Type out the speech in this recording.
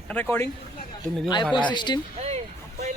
Recording. तुम्ही बी होणार. iPhone 16.